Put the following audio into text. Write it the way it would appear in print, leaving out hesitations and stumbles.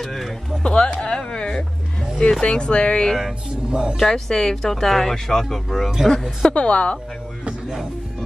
Whatever. Dude, thanks, Larry. Right. Drive safe, don't die. My shaka, bro. Wow.